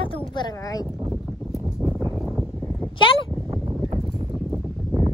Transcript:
तू ऊपर आई चल।